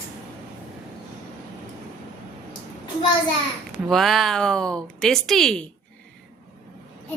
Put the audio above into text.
Wow, tasty.